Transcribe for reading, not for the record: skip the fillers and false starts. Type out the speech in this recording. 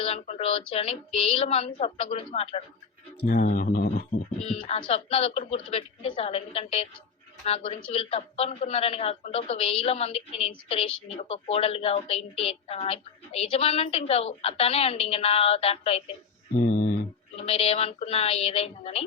అనుకుంటారు కావచ్చు అని వేల మంది స్వప్న గురించి మాట్లాడుకుంటారు. అవునవును. ఆ స్వప్న అదొకటి గుర్తుపెట్టుకుంటే చాలు. ఎందుకంటే నా గురించి వీళ్ళు తప్పు అనుకున్నారని కాకుండా ఒక వేల మందికి నేను ఇన్స్పిరేషన్, ఒక కోడలుగా, ఒక ఇంటి యజమాని అంటే ఇంకా తనే అండి. ఇంకా నా దాంట్లో అయితే మీరేమనుకున్నా ఏదైనా కానీ.